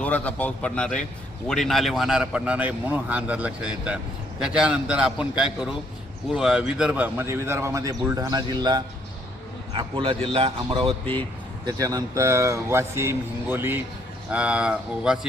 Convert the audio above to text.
जोराचा पाऊस पडणार आहे, ओढे नाले वाहणारा पडणार आहे, म्हणून हा अंदाज लक्षात येत आहे. त्याच्यानंतर आपण काय करू, पूर्व विदर्भ म्हणजे विदर्भामध्ये बुलढाणा जिल्हा, अकोला जिल्हा, अमरावती, त्याच्यानंतर वाशिम, हिंगोली, वाशिम.